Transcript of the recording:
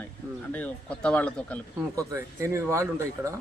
అంటే కొత్త వాళ్ళతో కలిపి కొత్త 8 వాళ్ళు ఉంటాయి ఇక్కడ.